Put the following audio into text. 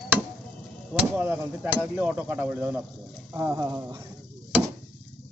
তোমার কথা এখন তুই টাকা দিলে অটো কাটা পড়ে যাবে না। হ্যাঁ হ্যাঁ হ্যাঁ।